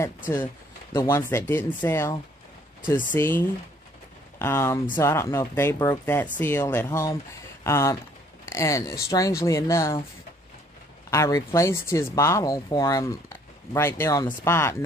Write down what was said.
To the ones that didn't sell to see. So I don't know if they broke that seal at home. And strangely enough, I replaced his bottle for him right there on the spot.